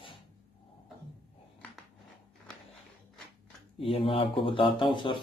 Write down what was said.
ये मैं आपको बताता हूँ सर।